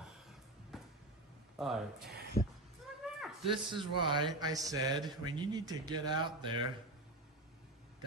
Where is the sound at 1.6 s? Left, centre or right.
Centre.